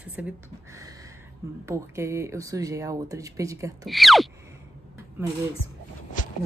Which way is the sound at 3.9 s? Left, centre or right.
Centre.